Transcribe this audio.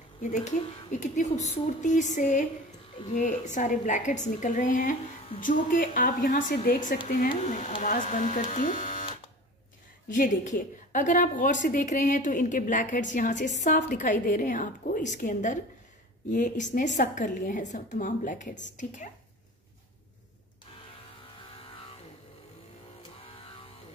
ये देखिए, ये कितनी खूबसूरती से ये सारे ब्लैकहेड्स निकल रहे हैं, जो कि आप यहाँ से देख सकते हैं। मैं आवाज़ बंद करती हूँ। ये देखिए, अगर आप गौर से देख रहे हैं तो इनके ब्लैक हेड्स यहाँ से साफ दिखाई दे रहे हैं आपको। इसके अंदर ये इसने सक कर लिए हैं सब तमाम ब्लैक हेड्स, ठीक है।